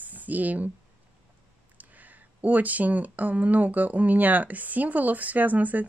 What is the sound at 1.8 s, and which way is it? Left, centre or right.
A woman's voice, right.